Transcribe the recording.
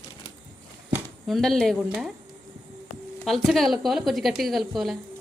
ఉండలు లేకుండా పలచగా కలుపుకోవాలి, కొంచెం గట్టిగా కలుపుకోవాలా?